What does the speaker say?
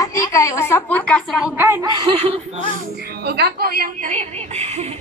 Ati kay usapod kasungugan. Ug ako iyang trip.